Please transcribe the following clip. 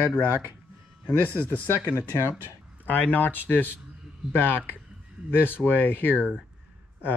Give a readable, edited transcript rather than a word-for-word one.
Headrack, and this is the second attempt. I notched this back this way here.